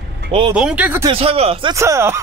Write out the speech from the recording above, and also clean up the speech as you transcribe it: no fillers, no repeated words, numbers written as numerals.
너무 깨끗해, 차가. 새 차야.